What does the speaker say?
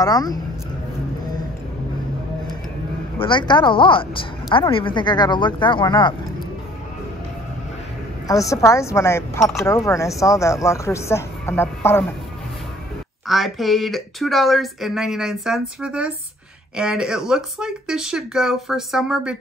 Bottom. We like that a lot. I don't even think I gotta look that one up. I was surprised when I popped it over and I saw that Le Creuset on the bottom. I paid $2.99 for this, and it looks like this should go for somewhere